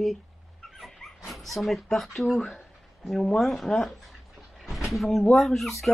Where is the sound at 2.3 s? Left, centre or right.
Centre.